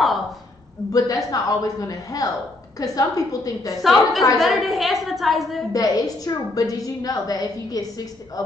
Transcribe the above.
Off. But that's not always going to help. Because some people think that soap is better than hand sanitizer. That is true. But did you know that if you get 6